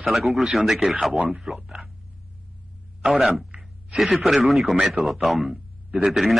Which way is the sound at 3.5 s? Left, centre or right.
Centre.